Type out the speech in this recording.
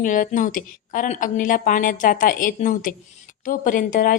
मिळत नव्हते, कारण अग्नीला पाण्यात जाता येत नव्हते. तोपर्यंत.